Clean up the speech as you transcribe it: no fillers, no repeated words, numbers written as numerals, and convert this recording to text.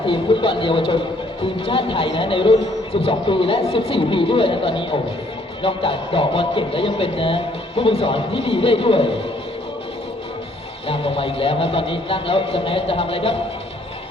ทีมฟุตบอลเยาวชนทีมชาติไทยนะในรุ่น 12 ปีและ 14 ปีด้วยนะตอนนี้โอ้ นอกจากเดาะบอลเก่งแล้วยังเป็นนะผู้ฝึกสอนที่ดีได้ด้วย นั่งลงมาอีกแล้วครับตอนนี้นั่งแล้วจะไงจะทำอะไรครับ